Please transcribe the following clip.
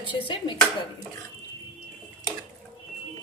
अच्छे से मिक्स करिए।